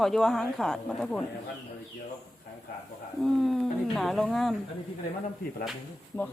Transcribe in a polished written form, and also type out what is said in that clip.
อยู่ว่าหางขาดมาแต่พุ่น มันบ่ได้เกี่ยวกับหางขาดบ่ขาด หนาเรางาม อันนี้พี่ก็เลยมานำที่ปลัดนึง บ่